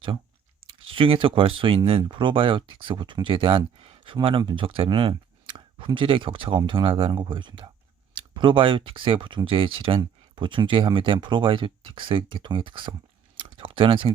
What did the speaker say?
그죠? 시중에서 구할 수 있는 프로바이오틱스 보충제에 대한 수많은 분석 자료는 품질의 격차가 엄청나다는 걸 보여준다. 프로바이오틱스의 보충제의 질은 보충제에 함유된 프로바이오틱스 계통의 특성, 적절한.